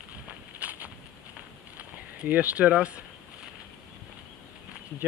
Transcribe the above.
I jeszcze raz.